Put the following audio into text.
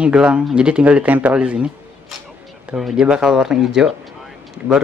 Gelang, jadi tinggal ditempel di sini. Tuh, dia bakal warna hijau. Baru.